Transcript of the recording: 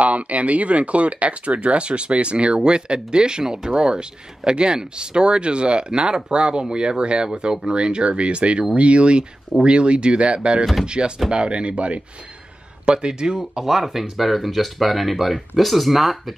And they even include extra dresser space in here with additional drawers. Again, storage is not a problem we ever have with Open Range RVs. They really, really do that better than just about anybody. But they do a lot of things better than just about anybody. This is not the